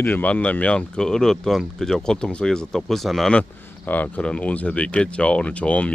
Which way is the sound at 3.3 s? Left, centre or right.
Centre.